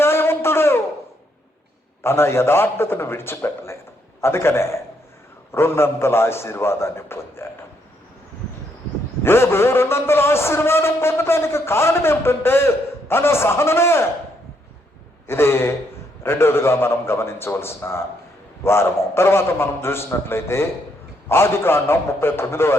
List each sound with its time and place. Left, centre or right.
0.0 s a sound: left
2.0 s a man's voice: left
9.2 s a man's voice: left
15.3 s a man's voice: left